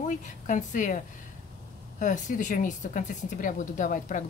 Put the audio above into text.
В конце следующего месяца, в конце сентября буду давать прогноз.